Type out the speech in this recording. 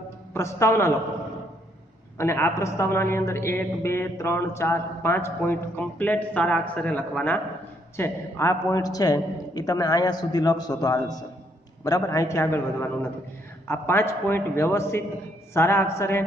પ્રસ્તાવના લખો અને આ પ્રસ્તાવનાની અંદર 1, 2, 3, 4, 5 પોઈન્ટ કમ્પ્લીટ સારા અક્ષરે લખવાના છે. આ પોઈન્ટ છે એ તમે અહીંયા સુધી લખશો તો હાલશે, બરાબર? અહીંથી આગળ વધવાનું નથી. આ 5 પોઈન્ટ વ્યવસ્થિત સારા અક્ષરે.